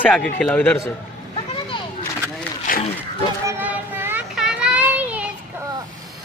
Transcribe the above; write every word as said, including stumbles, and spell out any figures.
से आके खिलाओ, इधर से।